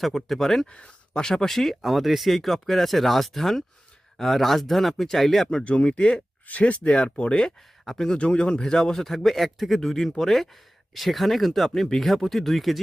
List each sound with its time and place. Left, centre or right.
0.0 s a man's voice: centre
5.5 s a man's voice: left; by 12.8 s centre